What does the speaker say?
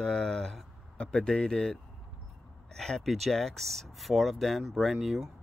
Updated HappiJax, 4 of them, brand new.